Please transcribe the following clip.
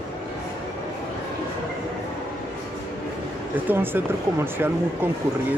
Esto es un centro comercial muy concurrido.